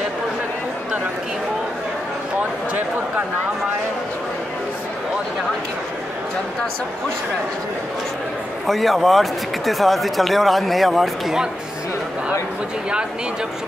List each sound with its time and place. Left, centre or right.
8.6 s speech: centre